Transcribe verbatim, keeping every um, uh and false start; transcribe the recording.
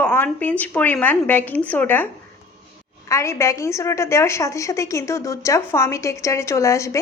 One pinch পরিমাণ baking soda. আর এই baking সোডাটা দেওয়ার সাথে সাথে কিন্তু দুধটা ফর্মি টেক্সচারে চলে আসবে।